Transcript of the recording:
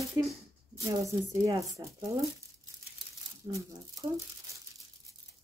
Zatim, evo sam se ja saplela. Ovako.